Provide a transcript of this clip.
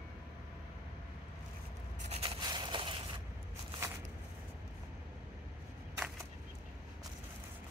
(no speech)